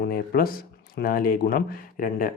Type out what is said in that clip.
3 plus 4 ഗുണം 2.